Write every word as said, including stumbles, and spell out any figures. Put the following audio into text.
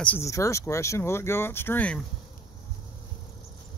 Answers the first question, will it go upstream?